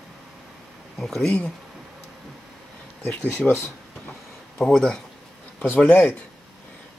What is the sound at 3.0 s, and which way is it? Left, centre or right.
Speech, left.